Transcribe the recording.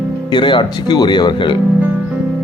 இறையாட்சிக்கு உரியவர்கள்.